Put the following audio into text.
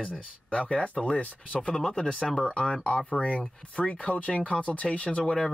Business. Okay, that's the list. So for the month of December, I'm offering free coaching consultations.